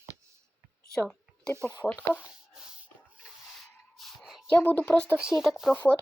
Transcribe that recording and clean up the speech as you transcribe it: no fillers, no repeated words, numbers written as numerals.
Все, ти пофоткав. Я буду просто всі так профоткати.